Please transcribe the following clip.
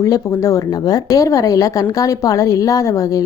உள்ளே புகுந்த ஒரு நபர் தேர்வறையில கண்காணிப்பாளர் இல்லாத வகையில்.